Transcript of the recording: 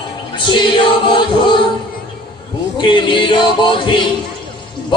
চিরমধুর বুকে নিরবধি।